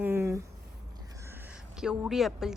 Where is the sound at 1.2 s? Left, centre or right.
Centre.